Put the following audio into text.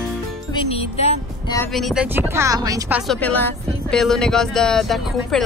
Avenida é a avenida de carro. A gente passou pelo negócio da Cooper.